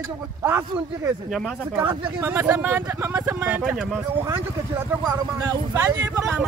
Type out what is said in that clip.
Asundikhese. Nyamaza baba. Mama Samantha, Mama Samantha. Baba nyamaza. Ukhanjokechela ta kwaloma. Na ufanye hivyo mama.